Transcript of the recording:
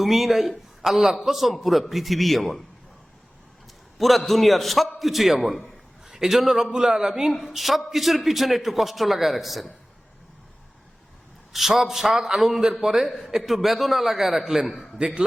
তুমি নাই। আল্লাহর কসম, পুরো পৃথিবী এমন, পুরা দুনিয়ার সবকিছুই এমন। এই জন্য রব্বুল আলামিন সবকিছুর পিছনে একটু কষ্ট লাগায় রাখছেন। সব স্বাদ আনন্দের পরে একটু বেদনা লাগায় রাখলেন। দেখলাম।